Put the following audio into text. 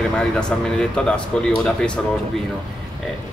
Magari da San Benedetto ad Ascoli o da Pesaro a Urbino.